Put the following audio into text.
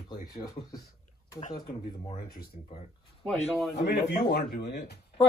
Play shows. But that's going to be the more interesting part. Well, you don't want to do I mean, if you aren't doing it.